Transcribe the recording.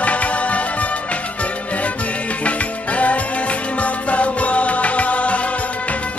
Tenna-kis, akis ma ṭṭawar.